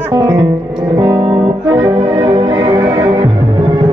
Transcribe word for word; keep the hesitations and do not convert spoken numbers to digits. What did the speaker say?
(no speech)